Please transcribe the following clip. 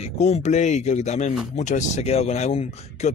Cumple y creo que también muchas veces se ha quedado con algún que otro.